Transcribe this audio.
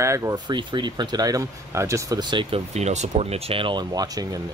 Or a free 3D printed item, just for the sake of, you know, supporting the channel and watching.